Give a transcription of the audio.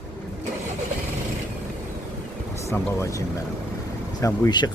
Aslan babacığım benim. Sen bu işi